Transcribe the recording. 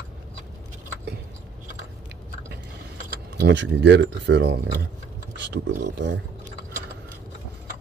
Once you can get it to fit on there. Stupid little thing.